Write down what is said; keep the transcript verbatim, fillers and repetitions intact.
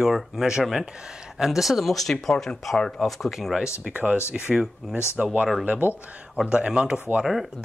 Your measurement. And this is the most important part of cooking rice, because if you miss the water level or the amount of water,